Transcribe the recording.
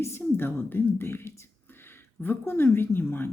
8 дало 1 9. Виконуємо віднімання.